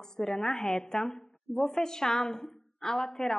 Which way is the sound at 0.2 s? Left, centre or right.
Centre.